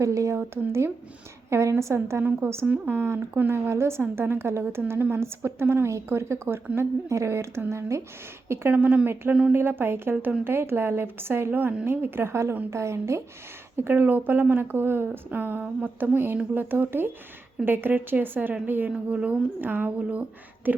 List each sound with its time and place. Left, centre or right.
0.0 s speech: right
8.7 s speech: centre